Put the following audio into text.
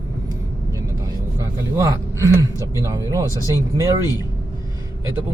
Yan na tayo kakaliwa sa Pinawiro, sa St. Mary. Ito po.